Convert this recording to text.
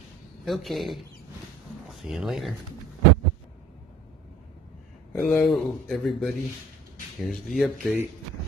Okay. See you later. Hello, everybody. Here's the update.